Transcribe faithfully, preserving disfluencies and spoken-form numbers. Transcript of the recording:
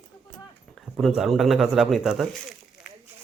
हा पूर्ण जाळून टाकणार कचरा आपण इथं आता.